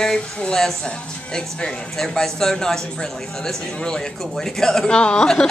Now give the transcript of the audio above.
Very pleasant experience. Everybody's so nice and friendly, so this is really a cool way to go. Aw.